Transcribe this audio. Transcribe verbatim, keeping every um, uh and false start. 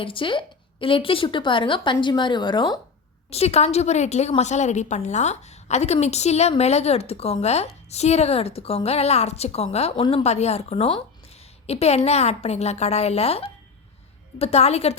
ஆயிடுச்சு. இதில் இட்லி சுட்டு பாருங்கள், பஞ்சு மாதிரி வரும். நெக்ஸ்ட்டு காஞ்சிபுரம் இட்லிக்கு மசாலா ரெடி பண்ணலாம். அதுக்கு மிக்சியில் மிளகு எடுத்துக்கோங்க, சீரகம் எடுத்துக்கோங்க, நல்லா அரைச்சிக்கோங்க. ஒன்றும் பாதியாக இருக்கணும். இப்போ எண்ணெய் ஆட் பண்ணிக்கலாம் கடாயில். இப்போ தாளிக்கிறதுக்கு.